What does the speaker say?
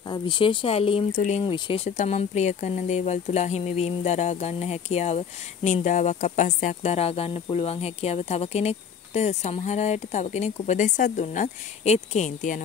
විශේෂ ඇලීම් තුලින් විශේෂ තමන් ප්‍රිය කරන දේවල් තුල අහිමිවීම් දරා ගන්න හැකියාව, නින්දාවක් අපහාසයක් දරා ගන්න පුළුවන් හැකියාව, තව කෙනෙක්ට සමහර අයට තව කෙනෙක් උපදෙසක් දුන්නත් ඒත් කේන්ති යනවා.